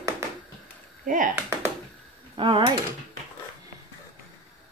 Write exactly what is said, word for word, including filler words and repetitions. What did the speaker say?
Yeah. Alrighty.